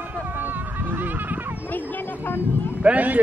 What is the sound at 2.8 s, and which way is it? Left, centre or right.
Speech, right.